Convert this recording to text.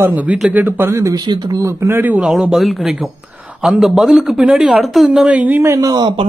பாருங்க, வீட்டில் கேட்டு பாருங்க, இந்த விஷயத்துக்கு பின்னாடி ஒரு அவ்வளோ பதில் கிடைக்கும். அந்த பதிலுக்கு பின்னாடி அடுத்தது என்னமே இனிமே என்ன பண்ண.